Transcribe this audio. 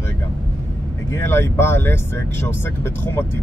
רגע. הגיע אליי בעל עסק שעוסק בתחום הטיפול.